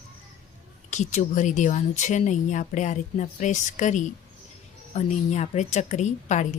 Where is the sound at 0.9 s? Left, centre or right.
Left.